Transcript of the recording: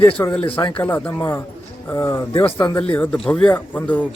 ಸಿದ್ದೇಶ್ವರದಲ್ಲಿ ಸಾಯಂಕಾಲ ನಮ್ಮ ದೇವಸ್ಥಾನದಲ್ಲಿ ಒಂದು ಭವ್ಯ ಒಂದು.